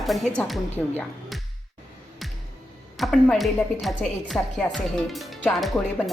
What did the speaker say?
आपण हे झाकून ठेवूया. आपण मळलेल्या पिठाचे एकसारखे असे हे 4 गोळे.